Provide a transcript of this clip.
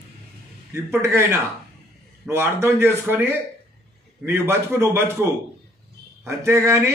ఇప్పటికైనా నువ్వు అర్థం చేసుకొని నీ బతుకు నువ్వు బతుకు, అంతేగాని.